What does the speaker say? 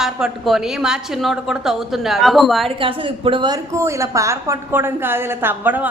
పట్టుకొని మా చిన్నోడు కూడా తవ్వుతున్నాడు. పాపం వాడికి అసలు ఇప్పటి వరకు ఇలా పార పట్టుకోవడం కాదు, ఇలా తవ్వడం.